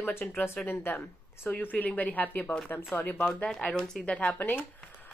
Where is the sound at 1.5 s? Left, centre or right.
Left.